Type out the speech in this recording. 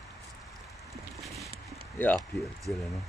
Ja pierdzielę, no.